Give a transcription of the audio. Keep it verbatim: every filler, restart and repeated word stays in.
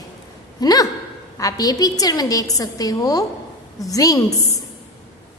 है ना। आप ये पिक्चर में देख सकते हो विंग्स।